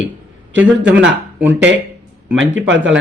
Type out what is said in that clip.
చతుర్థమున ఉంటే మంచి ఫలితాలు.